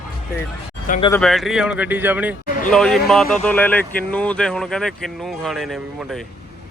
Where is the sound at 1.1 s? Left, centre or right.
Centre.